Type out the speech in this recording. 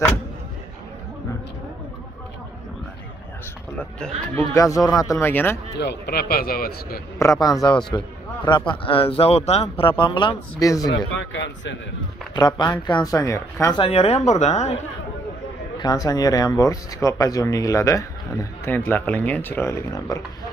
Yaxshi holatda. Bu gaz o'rnatilmagan, a? Yo'q, propan заводской. Propan заводской. Propan zavoddan propan bilan benzinga. Propan konditsioner. Propan konditsioner. Konditsioneri ham borda, ha? Konditsioneri ham bor, стеклоподъемник larda. Ana tentlar qilingan chiroyligina bir.